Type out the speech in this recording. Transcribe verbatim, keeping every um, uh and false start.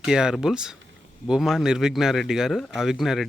KR bulls Bhuma నిర్విఘ్నారెడ్డి గారు, అవిఘ్నారెడ్డి.